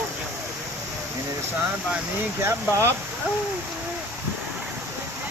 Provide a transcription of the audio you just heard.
And it is signed by me and Captain Bob.